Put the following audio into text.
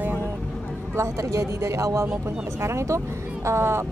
Yang telah terjadi dari awal maupun sampai sekarang itu.